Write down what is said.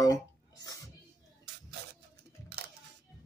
O.